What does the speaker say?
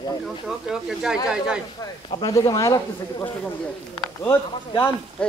ওকে ওকে ওকে, যাই যাই যাই। আপনাদেরকে মায়া লাগতেছে, একটু কষ্ট কম দিয়ে আসেন। যান।